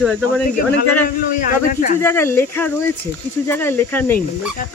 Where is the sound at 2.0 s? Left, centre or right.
Centre.